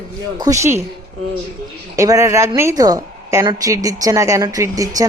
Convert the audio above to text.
খুশি? এবার আর রাগ নেই তো? কেন ট্রিট দিচ্ছে না, কেন ট্রিট দিচ্ছে?